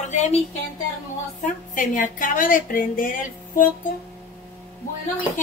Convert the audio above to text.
De mi gente hermosa, se me acaba de prender el foco. Bueno, mi gente.